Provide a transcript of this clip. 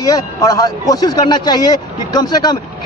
और कोशिश करना चाहिए कि कम से कम।